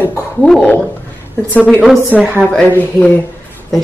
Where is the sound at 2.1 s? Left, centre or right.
Centre.